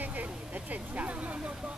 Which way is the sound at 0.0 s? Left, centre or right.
Right.